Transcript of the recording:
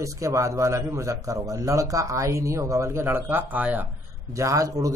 इसके बाद वाला भी मुज़क्कर होगा। लड़का आई नहीं होगा बल्कि लड़का आया। जहाज़ उड़।